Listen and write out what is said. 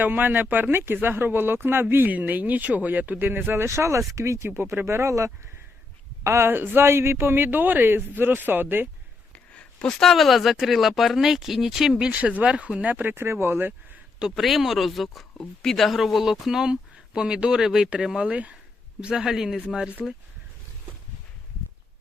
У мене парник із агроволокна вільний, нічого я туди не залишала, з квітів поприбирала, а зайві помідори з розсади поставила, закрила парник і нічим більше зверху не прикривали. То приморозок під агроволокном помідори витримали, взагалі не змерзли.